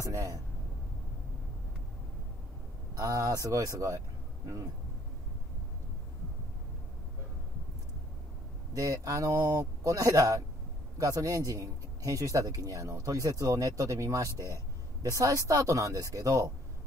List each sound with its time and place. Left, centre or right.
0.0 s speech: right
3.0 s speech: right
8.7 s speech: right